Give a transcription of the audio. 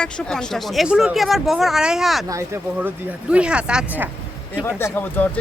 150। এগুলোর কি আবার বহর 2.5 হাত? না, এটা বহর 2 হাত। 2 হাত, আচ্ছা। এবার দেখাবো জর্জেট।